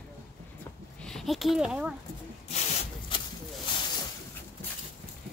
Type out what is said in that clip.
Hey, Kitty, I want.